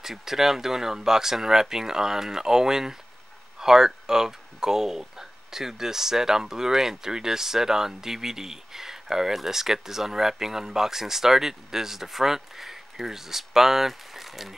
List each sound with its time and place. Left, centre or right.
0.0 s speech: centre